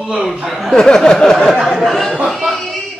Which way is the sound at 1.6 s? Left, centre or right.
Centre.